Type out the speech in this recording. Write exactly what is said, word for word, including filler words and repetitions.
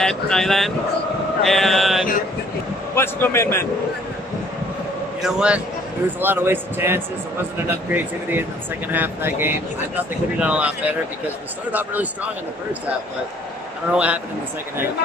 Thailand. And what's your comment, man? You know what? There was a lot of wasted chances. There wasn't enough creativity in the second half of that game. I thought they could have done a lot better because we started off really strong in the first half, but I don't know what happened in the second half.